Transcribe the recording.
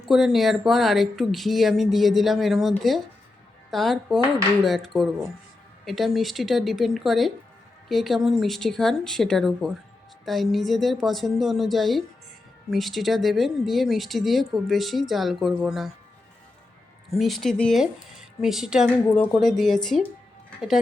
করে নেওয়ার পর আর একটু ঘি আমি দিয়ে দিলাম এর মধ্যে, তারপর গুড় অ্যাড করব। এটা মিষ্টিটা ডিপেন্ড করে কে কেমন মিষ্টি খান সেটার উপর, তাই নিজেদের পছন্দ অনুযায়ী মিষ্টিটা দেবেন। দিয়ে মিষ্টি দিয়ে খুব বেশি জাল করব না। মিষ্টি দিয়ে মিষ্টিটা আমি গুঁড়ো করে দিয়েছি। এটা।